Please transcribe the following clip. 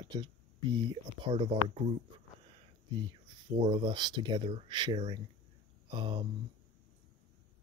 To be a part of our group, the four of us together sharing.